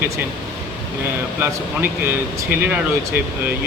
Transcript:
গেছেন, প্লাস অনেক ছেলেরা রয়েছে।